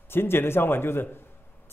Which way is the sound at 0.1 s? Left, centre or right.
Left.